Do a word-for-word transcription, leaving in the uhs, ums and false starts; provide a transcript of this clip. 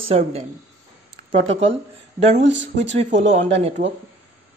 Serve them. Protocol, the rules which we follow on the network.